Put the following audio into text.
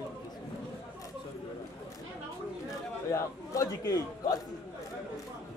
Oya, cut the cake, cut it.